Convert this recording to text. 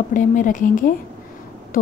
कपड़े में रखेंगे। तो।